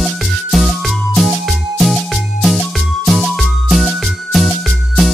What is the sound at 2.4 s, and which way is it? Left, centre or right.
Music, centre.